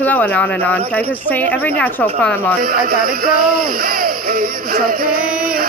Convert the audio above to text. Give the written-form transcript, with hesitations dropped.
Going on and on. I could say every natural phenomenon. I gotta go. It's okay.